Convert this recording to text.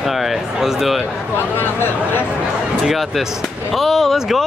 All right, let's do it. You got this. Oh, let's go.